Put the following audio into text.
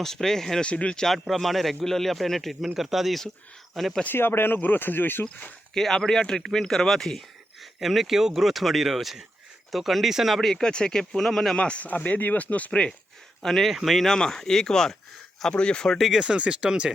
Spray એનો schedule chart પ્રમાણે regularly આપણે એને ટ્રીટમેન્ટ કરતા જઈશું અને પછી આપણે એનો ગ્રોથ જોઈશું કે આપણી આ ટ્રીટમેન્ટ કરવાથી એમને કેવો ગ્રોથ મળી રહ્યો છે. તો કન્ડિશન આપણી એક જ છે કે પૂનમ અને અમાસ, આ 2 દિવસનો સ્પ્રે અને મહિનામાં એકવાર આપણું જે ફર્ટિગેશન સિસ્ટમ છે.